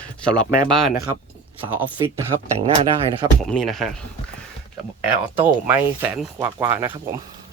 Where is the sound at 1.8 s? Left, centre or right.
Centre.